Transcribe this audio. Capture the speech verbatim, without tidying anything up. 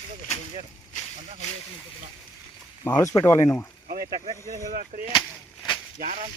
माणूस पेटवाले ना.